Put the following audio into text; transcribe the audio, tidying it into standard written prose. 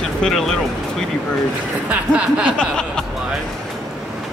Should put a little Tweety bird. Fly.